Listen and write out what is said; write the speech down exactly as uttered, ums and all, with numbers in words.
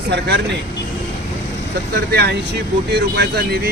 सरकारने सत्तर ते ऐंशी कोटी रुपयाचा निधी.